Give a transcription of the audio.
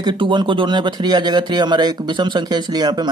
2 1 को जोड़ने पर 3 आ जाएगा, 3 हमारा एक विषम संख्या, इसलिए यहाँ पे।